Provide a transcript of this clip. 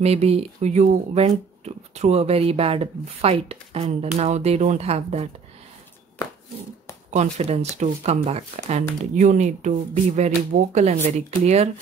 Maybe you went through a very bad fight and now they don't have that confidence to come back, and you need to be very vocal and very clear.